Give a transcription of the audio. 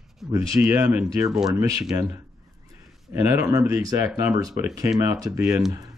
with GM in Dearborn, Michigan. And I don't remember the exact numbers, but it came out to being